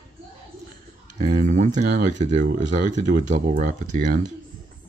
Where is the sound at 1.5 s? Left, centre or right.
Right.